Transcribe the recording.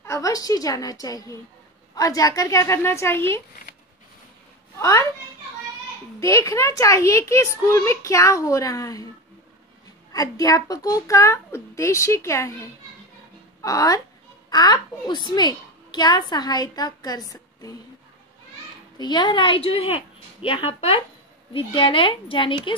अवश्य जाना चाहिए। और जाकर क्या करना चाहिए? और देखना चाहिए कि स्कूल में क्या हो रहा है, अध्यापकों का उद्देश्य क्या है और आप उसमें क्या सहायता कर सकते हैं। तो यह राय जो है यहाँ पर विद्यालय जाने के।